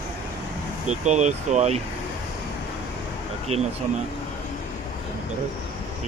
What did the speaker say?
De todo esto hay aquí en la zona de Monterrey.